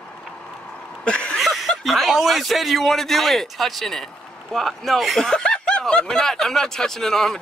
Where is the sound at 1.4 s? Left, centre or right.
Centre.